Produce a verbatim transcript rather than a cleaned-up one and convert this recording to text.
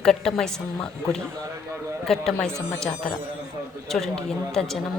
గట్టమైసమ్మ గుడి, గట్టమైసమ్మ జాతర. చూడండి ఎంత జనం.